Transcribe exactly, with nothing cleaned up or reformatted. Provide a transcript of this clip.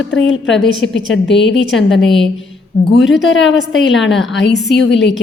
ആശുപത്രിയിൽ പ്രവേശിപ്പിച്ച ദേവി ചന്ദനയെ ഗുരുതരാവസ്ഥയിലാണ് ഐ സിയുവിലേക്ക്.